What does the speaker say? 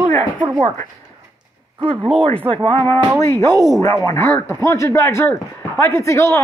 Look at that footwork. Good Lord, he's like Muhammad Ali. Oh, that one hurt. The punching bag's hurt. I can see, hold on.